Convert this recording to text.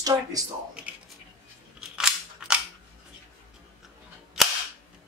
Toy pistol.